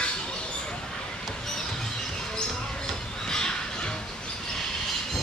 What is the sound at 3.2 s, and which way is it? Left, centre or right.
Squawk, centre.